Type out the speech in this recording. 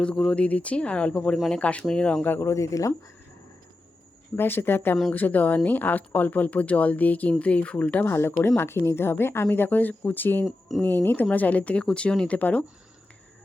গুঁড়ো দিয়ে দিচ্ছি আর অল্প পরিমাণে কাশ্মীরি লঙ্কা গুঁড়ো দিয়ে দিলাম। ব্যাস, এতে আর তেমন কিছু দেওয়া নেই। আর অল্প অল্প জল দিয়ে কিন্তু এই ফুলটা ভালো করে মাখিয়ে নিতে হবে। আমি দেখো কুচিয়ে নিয়ে নিই, তোমরা চাইলে থেকে কুচিয়েও নিতে পারো।